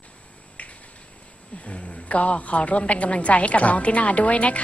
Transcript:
ก็ขอร่วมเป็นกำลังใจให้กับน้องตินาด้วยนะคะ